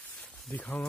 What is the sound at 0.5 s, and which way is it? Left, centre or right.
Speech, left.